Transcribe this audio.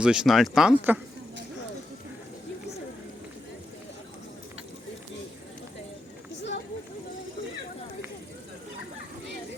Музична альтанка.